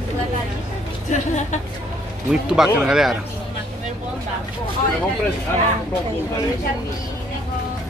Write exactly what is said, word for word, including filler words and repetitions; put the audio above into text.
Muito bacana, galera.